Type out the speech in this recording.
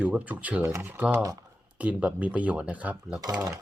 หิวแบบฉุกเฉินก็กินแบบมีประโยชน์นะครับ แล้วก็